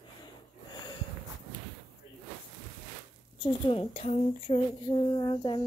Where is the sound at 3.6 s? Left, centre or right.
Left.